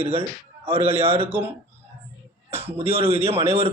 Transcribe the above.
அவர்கள் யாருக்கும் முதியோர் ஊதியம் அனைவருக்கும்.